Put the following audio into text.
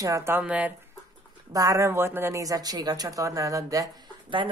Csináltam, mert bár nem volt nagy a nézettség a csatornának, de benne.